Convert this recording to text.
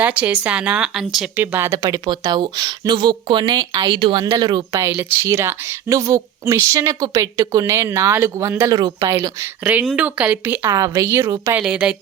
చేశానా అని చెప్పి బాధపడిపోతావు. నువ్వు కొనే 500 రూపాయల చీర, నువ్వు మిషన్కు పెట్టుకునే 400 రూపాయలు, రెండు కలిపి ఆ 1000 రూపాయలు ఏదైతే.